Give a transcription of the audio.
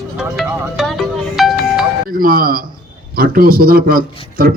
మా ఆటో సోదరుల తరపు.